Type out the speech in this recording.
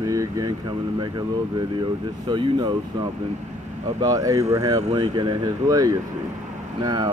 Me again, coming to make a little video just so you know something about Abraham Lincoln and his legacy. Now,